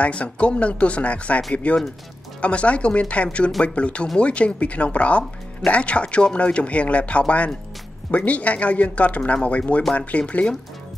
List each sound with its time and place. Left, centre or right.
0.0 s speech: left